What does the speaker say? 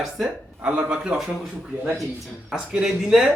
আসছে। আল্লাহর পাকের অসংখ্য শুকরিয়া নাকি আজকের এই দিনে।